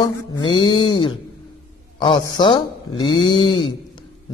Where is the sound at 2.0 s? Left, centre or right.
Centre.